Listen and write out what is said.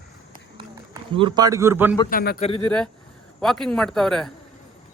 ಇವ್ರ ಪಾಡಿಗೆ ಇವ್ರು ಬಂದ್ಬಿಟ್ಟು ನನ್ನ ಕರೀದಿರೆ ವಾಕಿಂಗ್ ಮಾಡ್ತಾವ್ರೆ.